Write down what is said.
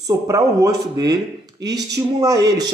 Soprar o rosto dele e estimular ele.